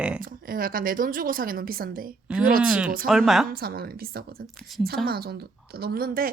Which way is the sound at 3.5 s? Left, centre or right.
Right.